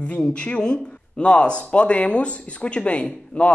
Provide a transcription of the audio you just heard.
21, nós podemos, escute bem, nós